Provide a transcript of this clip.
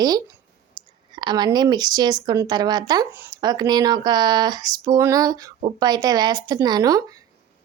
అవన్నీ మిక్స్ చేసుకున్న తర్వాత నేను ఒక స్పూను ఉప్పు అయితే వేస్తున్నాను.